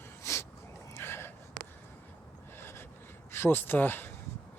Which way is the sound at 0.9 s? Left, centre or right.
Left.